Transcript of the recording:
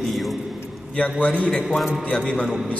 Dio, di guarire quanti avevano bisogno.